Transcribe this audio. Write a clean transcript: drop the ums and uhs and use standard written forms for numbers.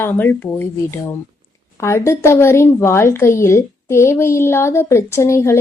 போய்விடும். அடுத்தவரின் வாழ்க்கையில் தேவையில்லாத பிரச்சனைகளை.